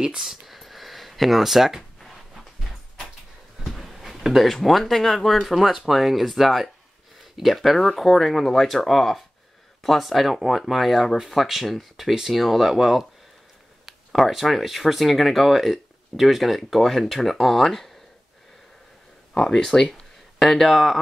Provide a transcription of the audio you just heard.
Hang on a sec. If there's one thing I've learned from Let's Playing is that you get better recording when the lights are off. Plus, I don't want my reflection to be seen all that well. Alright, so anyways, first thing you're going to do is going to go ahead and turn it on. Obviously. And